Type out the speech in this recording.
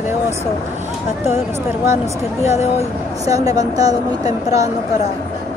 De oso a todos los peruanos que el día de hoy se han levantado muy temprano para